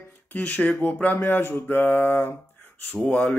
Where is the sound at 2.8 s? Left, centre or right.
Left.